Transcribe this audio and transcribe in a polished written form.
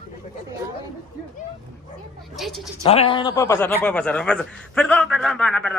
A ver, no puedo pasar, no puedo pasar, no puedo pasar. Perdón, perdón, pana, perdón.